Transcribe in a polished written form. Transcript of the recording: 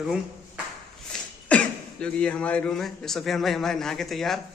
Room जो कि ये हमारे रूम है, जो सफियान भाई हमारे नहा के तैयार।